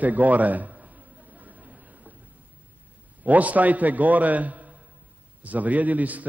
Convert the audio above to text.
Gore. Ostajte gore, zavrijedili ste.